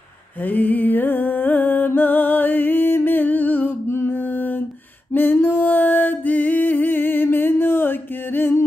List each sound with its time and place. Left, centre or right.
0.4 s music: left